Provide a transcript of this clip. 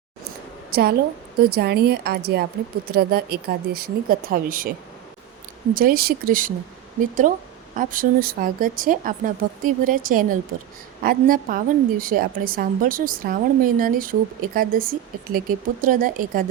ચાલો તો જાણીએ આજે આપણે પુત્રદા એકાદશીની કથા વિશે. જય શ્રી કૃષ્ણ મિત્રો, આપ સૌનું સ્વાગત છે આપણા ભક્તિભર્યા ચેનલ પર. આજના પાવન દિવસે આપણે સાંભળશું શ્રાવણ મહિનાની શુભ એકાદશી એટલે કે પુત્રદા એકાદશી.